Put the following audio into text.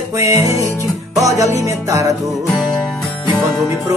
Consequente pode alimentar a dor. E quando me